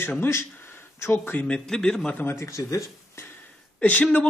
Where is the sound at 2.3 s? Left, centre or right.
Left.